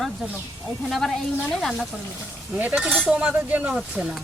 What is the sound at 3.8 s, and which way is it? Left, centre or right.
Speech, centre.